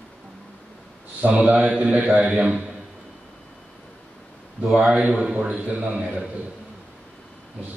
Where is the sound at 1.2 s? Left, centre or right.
Right.